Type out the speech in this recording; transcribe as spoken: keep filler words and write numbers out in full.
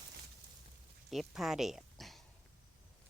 เก็บผ้าแดด